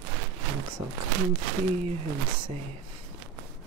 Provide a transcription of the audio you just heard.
You look so comfy and safe.